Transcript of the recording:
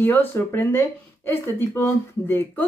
Y os sorprende este tipo de